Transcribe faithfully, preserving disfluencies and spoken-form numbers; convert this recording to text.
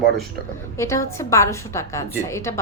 বারোশো টাকা। এটা হচ্ছে বারোশো টাকা। আচ্ছা, এটা।